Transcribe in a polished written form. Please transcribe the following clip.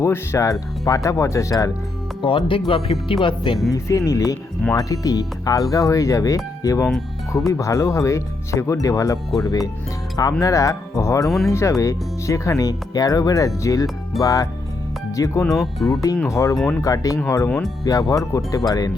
গোবর সার, পাতা পচা সার অর্ধেক বা 50% মিশিয়ে নিলে মাটিটি আলগা হয়ে যাবে এবং খুবই ভালোভাবে শেকড় ডেভেলপ করবে। আপনারা হরমোন হিসাবে সেখানে aloe vera gel বা যে কোনো রুটিং hormone, cutting hormone ব্যবহার করতে পারেন।